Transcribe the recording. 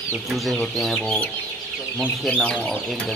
जो चूज़े होते हैं वो मुंतशिर ना हो और एक जगह।